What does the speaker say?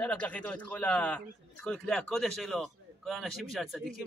לקח איתו את כל כלי הקודש שלו, כל האנשים שהצדיקים.